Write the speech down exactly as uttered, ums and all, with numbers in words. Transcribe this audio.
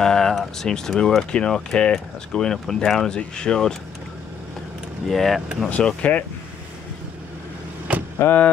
Uh, that seems to be working okay. That's going up and down as it should. Yeah, that's okay. Uh,